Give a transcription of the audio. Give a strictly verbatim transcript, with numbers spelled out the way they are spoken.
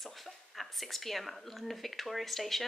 Off at six p m at London Victoria Station.